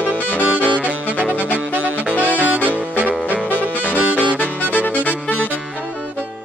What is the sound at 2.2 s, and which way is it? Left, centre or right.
Saxophone, right.